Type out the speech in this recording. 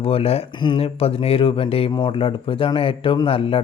അതുപോലെ 17 രൂപേന്റെ ഈ മോഡൽ അടുപ്പ്, ഇതാണ് ഏറ്റവും നല്ല.